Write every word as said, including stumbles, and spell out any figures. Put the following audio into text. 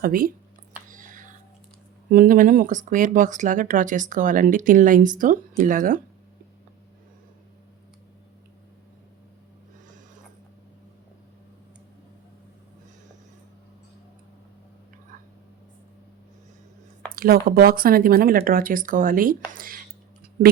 అవి. ముందు మనం ఒక స్క్వేర్ బాక్స్ లాగా డ్రా చేసుకోవాలండి థిన్ లైన్స్తో ఇలాగా. ఇలా ఒక బాక్స్ అనేది మనం ఇలా డ్రా చేసుకోవాలి.